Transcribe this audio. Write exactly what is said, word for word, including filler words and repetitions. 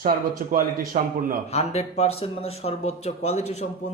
সর্বোচ্চ কোয়ালিটি সম্পূর্ণ। Hundred percent মানে সর্বোচ্চ কোয়ালিটি সম্পূর্ণ।